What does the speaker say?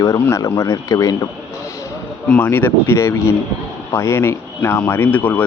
அனைவரும் நலமுடன் இருக்க வேண்டும். மனித பிறவியின் பயனை நாம் அறிந்து கொள்வது.